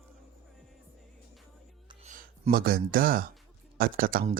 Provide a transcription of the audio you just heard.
Maganda at katanggap.